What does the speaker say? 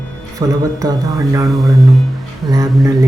ಫಲವತ್ತಾದ ಅಂಡಾಣುಗಳನ್ನು ಲ್ಯಾಬ್ನಲ್ಲಿ.